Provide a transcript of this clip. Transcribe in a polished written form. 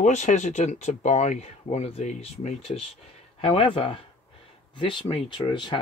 I was hesitant to buy one of these meters. However, this meter has